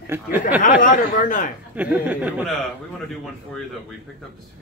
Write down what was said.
You're the highlight of our night. We wanna do one for you that we picked up just a few.